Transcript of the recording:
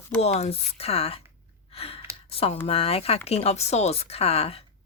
Wands ค่ะ สองไม้ค่ะ King of Swords ค่ะ